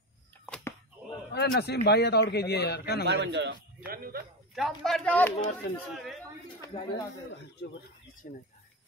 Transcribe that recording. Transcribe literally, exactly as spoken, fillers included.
अरे नसीम भाई है तो आउट कर दिया यार, क्या नाम है? जाओ।